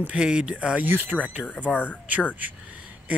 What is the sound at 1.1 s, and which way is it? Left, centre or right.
Speech, left.